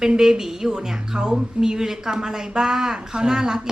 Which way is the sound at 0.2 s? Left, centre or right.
Centre.